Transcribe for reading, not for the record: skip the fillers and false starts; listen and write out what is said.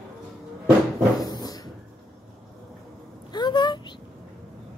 Ne haber?